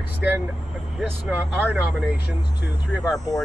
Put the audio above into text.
Extend our nominations to three of our board.